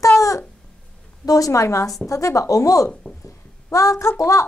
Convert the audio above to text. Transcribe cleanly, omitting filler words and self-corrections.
う動詞もあります。例えば、思うは過去は。